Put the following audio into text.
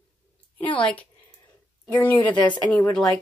You know, like, you're new to this and you would like